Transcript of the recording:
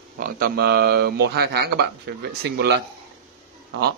Khoảng tầm 1-2 tháng các bạn phải vệ sinh một lần. Đó.